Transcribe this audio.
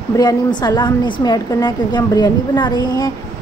बिरयानी मसाला हमने इसमें ऐड करना है क्योंकि हम बिरयानी बना रहे हैं।